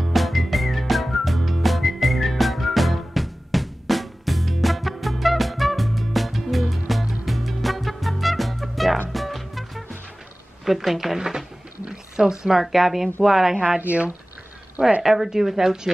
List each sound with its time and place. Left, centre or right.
0.0 s whistling: centre
6.7 s music: centre
10.6 s a woman's voice: centre
11.1 s a woman's voice: centre
13.6 s speech: right
15.0 s a woman's voice: centre